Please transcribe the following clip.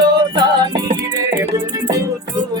জানি রে বন্ধু।